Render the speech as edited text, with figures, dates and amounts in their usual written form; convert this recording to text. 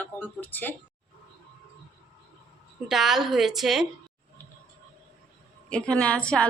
কম পড়ছে। ডাল হয়েছে, এখানে আছে।